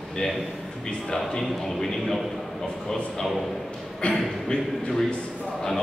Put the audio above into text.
Then to be starting on a winning note. Of course, our victories are not.